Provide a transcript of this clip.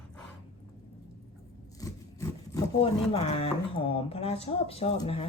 ข้าวโพดนี่หวานหอมพระราชอบชอบนะคะ